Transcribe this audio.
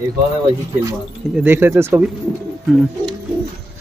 एक और है वही खेल मार। ठीक है, देख लेते हैं इसको भी।